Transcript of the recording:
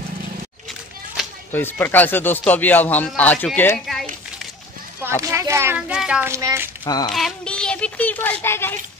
तो इस प्रकार से दोस्तों अभी अब हम आ चुके हैं टाउन में। हाँ। MD ये भी टी बोलता है गाइस।